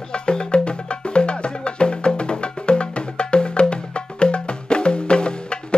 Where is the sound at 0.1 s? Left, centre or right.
Left.